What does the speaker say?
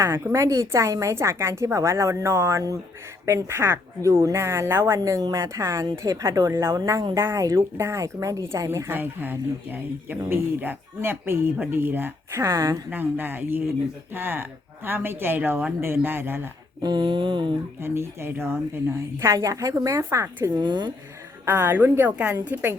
คุณแม่ดีใจไหมจากการที่แบบว่าเรานอนเป็นผักอยู่นานแล้ววันหนึ่งมาทานเทพาดลแล้วนั่งได้ลุกได้คุณแม่ดีใจไหมคะ ดีใจค่ะดีใจ จะปีละเนี่ยปีพอดีละ ค่ะ นั่งได้ยืน ถ้าไม่ใจร้อนเดินได้แล้วล่ะ อืม ท่านี้ใจร้อนไปหน่อย ค่ะอยากให้คุณแม่ฝากถึงรุ่นเดียวกันที่เป็น